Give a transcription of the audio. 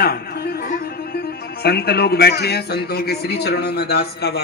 संत लोग बैठे हैं, संतों के श्री चरणों में दास का।